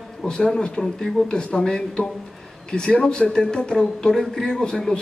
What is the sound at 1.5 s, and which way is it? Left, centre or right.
A man's voice, centre.